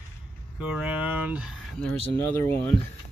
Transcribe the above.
Go around, and there's another one.